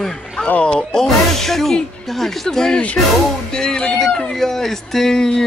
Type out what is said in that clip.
Oh, oh, shoot. Gosh, dang. Oh, dang, look at the creepy eyes. Dang.